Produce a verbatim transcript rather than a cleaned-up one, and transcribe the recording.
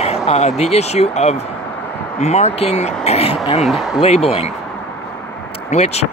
Uh, the issue of marking and labeling, which